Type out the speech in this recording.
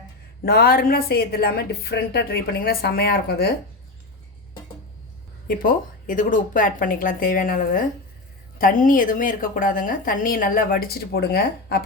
நார்மலாக செய்யறது இல்லாமல் டிஃப்ரெண்ட்டாக ட்ரை பண்ணிங்கன்னா செமையாக இருக்கும் அது. இப்போது இது கூட உப்பு ஆட் பண்ணிக்கலாம் தேவையான அளவு. தண்ணி எதுவுமே இருக்கக்கூடாதுங்க. தண்ணியை நல்லா வடிச்சிட்டு போடுங்க. அப்போ.